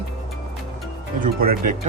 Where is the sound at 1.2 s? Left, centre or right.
Right.